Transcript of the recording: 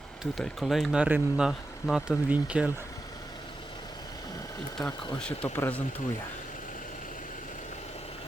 Tutaj kolejna rynna na ten winkiel. I tak o się to prezentuje.